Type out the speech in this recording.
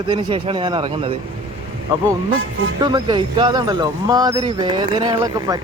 ശേഷമാണ് ഞാൻ ഇറങ്ങുന്നത്. അപ്പോൾ ഒന്നും ഫുഡൊന്നും കഴിക്കാതെ ഉണ്ടല്ലോ, ഒമാതിരി വേദനകളൊക്കെ.